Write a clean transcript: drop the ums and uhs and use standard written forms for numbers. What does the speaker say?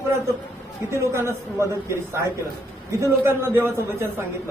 किती लोकांना मदत केली, सहाय्य केलं, किती लोकांना देवाचं वचन सांगितलं.